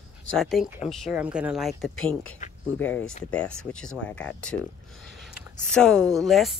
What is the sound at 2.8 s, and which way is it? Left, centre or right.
Speech, centre.